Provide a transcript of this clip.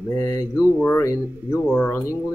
You were an English.